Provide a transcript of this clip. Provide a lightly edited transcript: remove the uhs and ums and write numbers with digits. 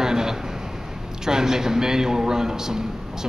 Trying to make a manual run of some